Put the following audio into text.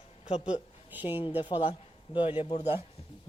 Kapı şeyinde falan böyle burada.